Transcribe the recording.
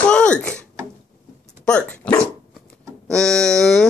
Bark! Bark!